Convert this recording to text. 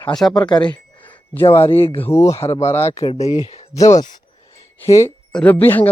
अशा प्रकारे ज्वारी, गहू, हरभरा, करडई, जवस हे रब्बी हंगाम.